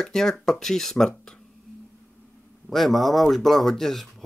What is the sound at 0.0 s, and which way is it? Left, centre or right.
Speech, centre.